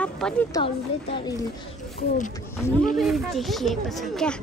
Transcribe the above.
पनि तरुलै तरुलको भिड देखिएको छ क्या।